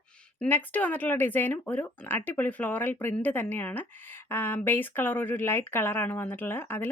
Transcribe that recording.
Next വന്നിട്ടുള്ള ഡിസൈനും ഒരു അടിപൊളി ഫ്ലോറൽ പ്രിന്റ് തന്നെയാണ്. ബേസ് കളർ ഒരു ലൈറ്റ് കളറാണ് വന്നിട്ടുള്ളത്. അതിൽ.